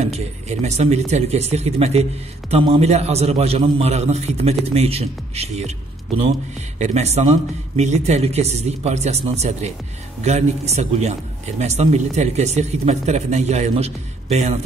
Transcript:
Ki, Ermənistan Milli Təhlükəsizlik Xidməti tamamilə Azərbaycanın marağına xidmət etmək üçün işləyir. Bunu Ermənistanın Milli Təhlükəsizlik Partiyasının sədri Qarnik İsaqulyan Ermənistan Milli Təhlükəsizlik Xidməti tərəfindən yayılmış bəyanata.